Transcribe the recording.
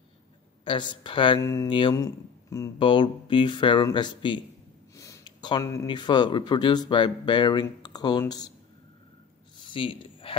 Asplenium bulbiferum sp. Conifer reproduced by bearing cones, seed.